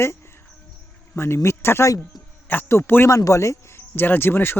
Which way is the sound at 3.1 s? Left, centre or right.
Left.